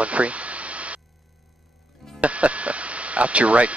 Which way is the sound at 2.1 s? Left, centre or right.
Right.